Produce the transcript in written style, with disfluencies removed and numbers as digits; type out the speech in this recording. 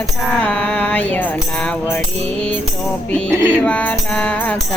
થાય, નાવડી સોંપી વાલા.